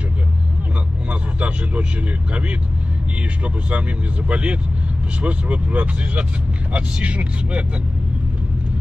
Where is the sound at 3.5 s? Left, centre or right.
Right.